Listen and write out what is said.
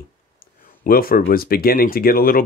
Wilford was beginning to get a little